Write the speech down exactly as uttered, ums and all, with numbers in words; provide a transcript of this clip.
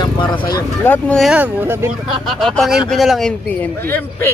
Para sa'yo. Lahat mo na yan. Muna, o, pang M P na lang, M P, M P. M P!